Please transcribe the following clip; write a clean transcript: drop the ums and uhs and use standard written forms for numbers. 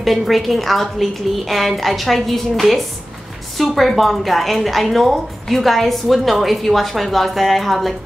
Been breaking out lately and I tried using this super bongga, and I know you guys would know if you watch my vlogs that I have like